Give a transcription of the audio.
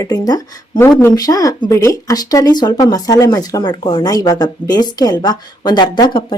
2ರಿಂದ 3 ನಿಮಿಷ ಬಿಡಿ. ಅಷ್ಟರಲ್ಲಿ ಸ್ವಲ್ಪ ಮಸಾಲೆ ಮಜ್ಜಿಗೆ ಮಾಡ್ಕೊಳ್ಳೋಣ. ಇವಾಗ ಬೇಸಿಗೆ ಅಲ್ವಾ, ಒಂದು ಅರ್ಧ ಕಪ್.